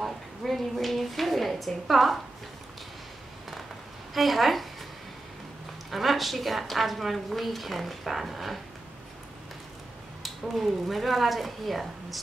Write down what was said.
Like, really, really infuriating. But hey ho, I'm actually going to add my weekend banner. Ooh, maybe I'll add it here.